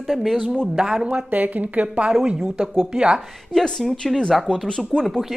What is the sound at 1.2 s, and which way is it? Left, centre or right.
Speech, right.